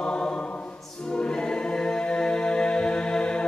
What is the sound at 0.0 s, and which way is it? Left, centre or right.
Choir, left.